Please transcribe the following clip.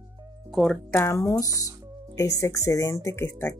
Cortamos ese excedente que está